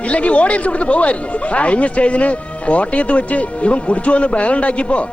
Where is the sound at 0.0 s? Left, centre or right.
Left.